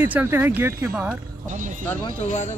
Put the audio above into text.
चलते हैं गेट के बाहर।